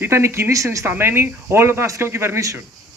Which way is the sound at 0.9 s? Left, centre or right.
Right.